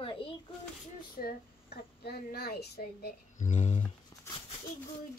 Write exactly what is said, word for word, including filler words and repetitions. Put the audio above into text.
イーグルジュース買ってない、それで。ね。イーグル。